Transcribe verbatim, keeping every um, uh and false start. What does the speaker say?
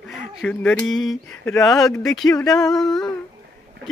সুন্দরী, রাগ দেখিও না।